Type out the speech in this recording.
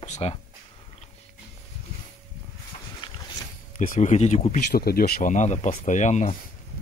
Если вы хотите купить что-то дешево, надо постоянно.